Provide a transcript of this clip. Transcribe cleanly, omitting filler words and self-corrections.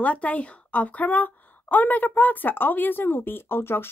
Latte off camera. All the makeup products that I'll be using will be all drugstore.